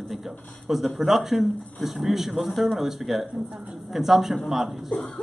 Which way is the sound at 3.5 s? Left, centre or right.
Centre.